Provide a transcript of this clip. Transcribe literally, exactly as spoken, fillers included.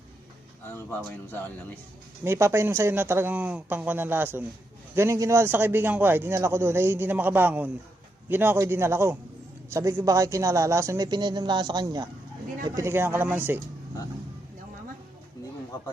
Ano mapapainom sa akin langis? May papainom sa'yo na talagang pangkuha ng lason. Ganun ginawa sa kaibigan ko ay, dinala ko doon, ay hindi na makabangon. Ginawa ko, ay dinala ko. Sabi ko baka kinalalason, may pinainom lang sa kanya. May pinigay ng kalamansi. Ha? Hindi mo makapatay.